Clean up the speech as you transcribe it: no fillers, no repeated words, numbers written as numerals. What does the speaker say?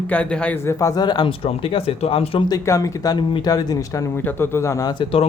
দেখা গেছে 5000 আমস্ট্রম, ঠিক আছে? তো আমস্ট্রম থেকে আমি কিতা মিটারের জিনিসটা, মিটার তো জানা আছে, তরঙ্গ।